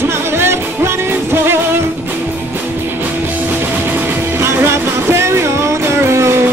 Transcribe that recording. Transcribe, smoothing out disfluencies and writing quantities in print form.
My left running for. I ride my ferry on the road.